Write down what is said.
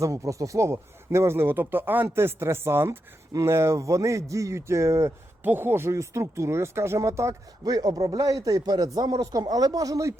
Забув просто слово, неважливо. Тобто антистресант, вони діють похожою структурою, скажімо так. Ви обробляєте і перед заморозком, але бажано й